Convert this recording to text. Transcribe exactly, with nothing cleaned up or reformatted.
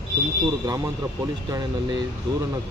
ತುಮಕೂರು ಗ್ರಾಮಾಂತರ ಪೊಲೀಸ್ ಠಾಣೆಯಲ್ಲಿ ದೂರನ್ನು.